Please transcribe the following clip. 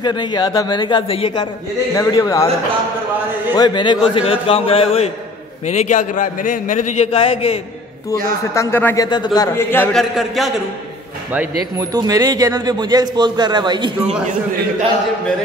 करने गया था, मैंने कहा सही है कर, मैं वीडियो बना रहा हूँ। ओए मैंने कौन से गलत काम कराया? ओए मैंने क्या करा? मैंने तुझे कहा है कि तू अगर उसे तंग करना चाहता है तो कर। क्या कर क्या करूँ भाई? देख तू मेरे ही चैनल पे मुझे एक्सपोज कर रहा है भाई। मेरे।